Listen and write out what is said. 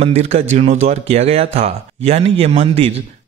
मंदिर का जीर्णोद्धार किया गया था, यानी ये मंदिर